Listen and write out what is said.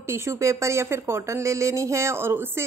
Tissue paper या फिर cotton ले लेनी है और उससे।